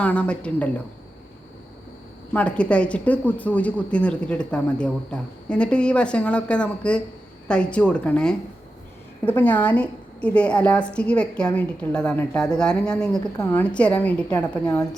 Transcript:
കാണാൻ പറ്റുന്നുണ്ടല്ലോ. മടക്കി തയ്ച്ചിട്ട് സൂചി കുത്തി നിർത്തിയിട്ട് എടുത്താൽ മതിയാവും കേട്ടോ. എന്നിട്ട് ഈ വശങ്ങളൊക്കെ നമുക്ക് തയ്ച്ച് കൊടുക്കണേ. ഇതിപ്പോൾ ഞാൻ ഇത് അലാസ്റ്റിക് വെക്കാൻ വേണ്ടിയിട്ടുള്ളതാണ് കേട്ടോ. അത് കാരണം ഞാൻ നിങ്ങൾക്ക് കാണിച്ചു തരാൻ വേണ്ടിയിട്ടാണ് അപ്പോൾ ഞാൻ.